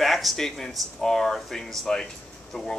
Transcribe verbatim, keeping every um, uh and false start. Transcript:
Fact statements are things like the world.